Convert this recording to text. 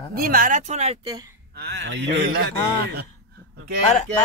네 마라톤 할 때. 아, 일요일 날? 아. 오케이.